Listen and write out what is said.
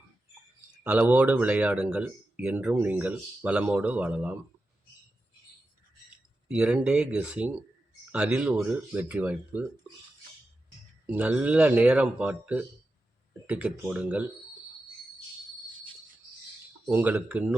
அளவோடு விளையாடுங்கள், என்றும் நீங்கள் வளமோடு வாழலாம். இரண்டே கெஸ்ஸிங், அதில் ஒரு வெற்றி வாய்ப்பு. நல்ல நேரம் பார்த்து டிக்கெட் போடுங்கள். உங்களுக்கு இன்னும்.